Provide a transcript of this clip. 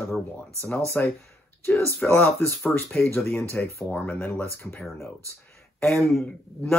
other wants. And I'll say, just fill out this first page of the intake form and then let's compare notes. And